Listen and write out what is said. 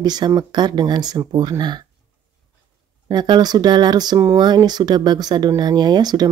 bisa mekar dengan sempurna. Nah, kalau sudah larut semua, ini sudah bagus adonannya ya, sudah